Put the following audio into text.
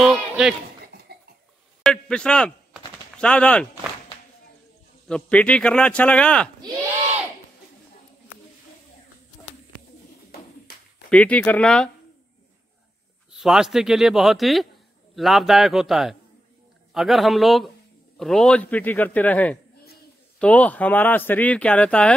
1, विश्राम, सावधान। तो पीटी करना अच्छा लगा? पीटी करना स्वास्थ्य के लिए बहुत ही लाभदायक होता है। अगर हम लोग रोज पीटी करते रहें तो हमारा शरीर क्या रहता है?